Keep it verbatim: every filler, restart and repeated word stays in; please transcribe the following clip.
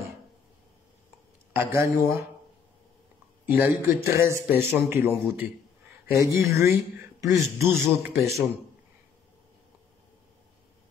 À Gagnoa, il a eu que treize personnes qui l'ont voté. Elle dit lui, plus douze autres personnes.